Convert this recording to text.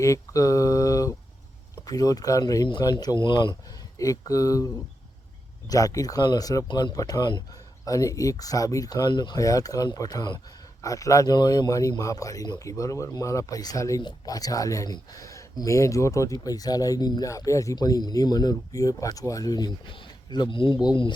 એક ફિરોજ ખાન રહીમ ખાન ચૌહાણ, એક ઝાકીર ખાન અશરફ ખાન પઠાણ અને એક સાબિર ખાન હયાત ખાન પઠાણ. આટલા જણોએ મારી મા ફાડી નાખી, બરાબર. મારા પૈસા લઈને પાછા આલ્યા નહીં. મેં જો તોથી પૈસા લાવીને એમને આપ્યા છે, પણ એમને મને રૂપિયો પાછો આલ્યો નહીં. એટલે હું બહુ.